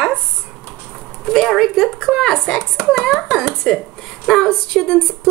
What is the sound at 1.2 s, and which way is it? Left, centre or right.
A woman's voice, centre.